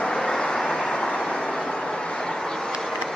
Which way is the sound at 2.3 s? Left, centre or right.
Centre.